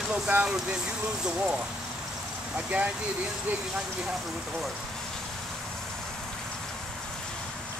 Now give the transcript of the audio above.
Little battles, then you lose the war. I guarantee at the end of the day, you're not going to be happy with the horse.